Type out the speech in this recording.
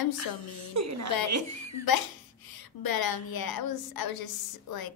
I'm so mean. You're not mean. But yeah, I was just like.